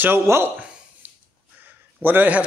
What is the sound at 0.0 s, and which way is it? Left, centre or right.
Speech, right.